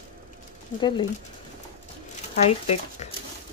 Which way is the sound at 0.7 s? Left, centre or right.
Centre.